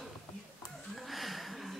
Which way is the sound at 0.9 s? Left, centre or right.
Centre.